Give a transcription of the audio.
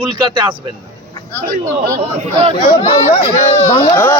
কলকাতে আসবেন না।